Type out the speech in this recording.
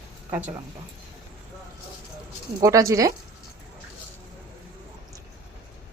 কাঁচা লঙ্কা, গোটা জিরে।